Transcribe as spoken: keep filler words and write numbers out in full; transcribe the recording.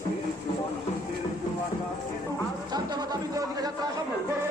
চার দফা দাবিতে অধিকার যাত্রা সফল।